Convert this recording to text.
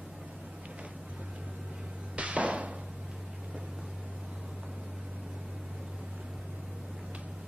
(no speech)